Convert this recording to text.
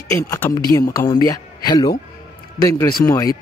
Akamdm akamwambia hello. Then Grace Mwai.